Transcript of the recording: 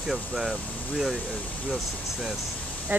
Of real success.